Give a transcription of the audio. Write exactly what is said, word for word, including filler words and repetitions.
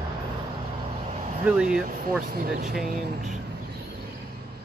Really forced me to change.